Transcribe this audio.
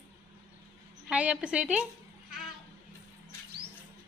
Hi చెప్పు Sweety.